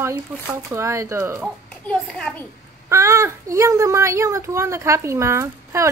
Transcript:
衣服超可爱的。哦，又是卡比。啊，一样的吗？一样的图案的卡比吗？它有。